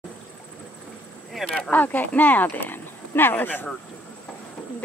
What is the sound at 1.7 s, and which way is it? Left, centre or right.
Speech, left.